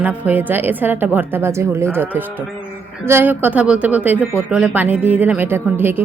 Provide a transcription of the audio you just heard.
হয়ে যায়। এছাড়া একটা ভর্তা বাজে হলেই যথেষ্ট। যাই হোক, কথা বলতে বলতে এই যে পটলে পানি দিয়ে দিলাম, এটা এখন ঢেকে।